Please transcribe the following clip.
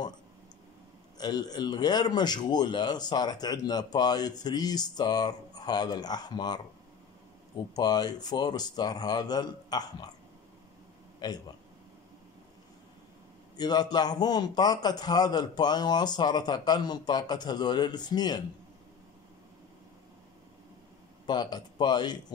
الغير مشغولة صارت عندنا pi 3 star هذا الأحمر، و pi 4 star هذا الأحمر أيضا. إذا تلاحظون طاقة هذا ال pi 1 صارت أقل من طاقة هذول الاثنين، طاقة pi.